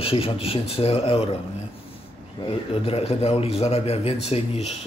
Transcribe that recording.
60 tysięcy euro, nie? Hydraulik zarabia więcej niż